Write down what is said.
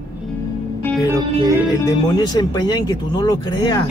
Pero que el demonio se empeña en que tú no lo creas.